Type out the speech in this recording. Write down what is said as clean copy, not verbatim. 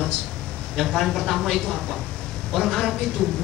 Yang paling pertama itu apa? Orang Arab itu.